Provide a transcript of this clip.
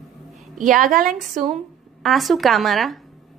Y hágale en zoom a su cámara.